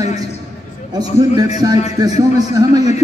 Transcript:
Aus Gründen der Zeit, der Song ist ein Hammer. Ihr